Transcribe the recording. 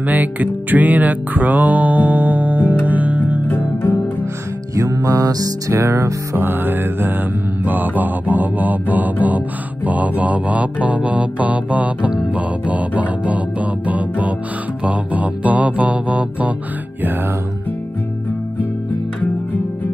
Make adrenochrome. You must terrify them. Ba ba ba ba ba ba ba ba ba ba ba ba ba ba ba ba ba ba ba ba ba ba ba ba ba ba ba ba, yeah.